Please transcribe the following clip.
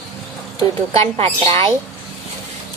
Dudukan baterai.